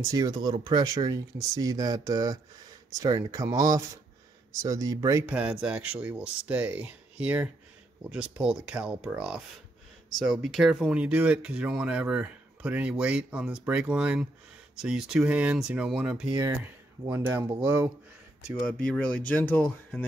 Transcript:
Can see with a little pressure, you can see that it's starting to come off. So the brake pads actually will stay here. We'll just pull the caliper off. So be careful when you do it, because you don't want to ever put any weight on this brake line. So use two hands, one up here, one down below, to be really gentle. And